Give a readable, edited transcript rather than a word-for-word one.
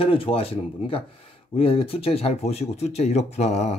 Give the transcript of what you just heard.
좋아하시는 분. 그러니까 우리가 이거 투체 잘 보시고 투체 이렇구나.